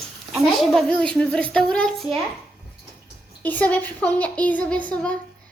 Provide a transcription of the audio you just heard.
A my się bawiłyśmy w restaurację. I sobie przypomnia, i sobie.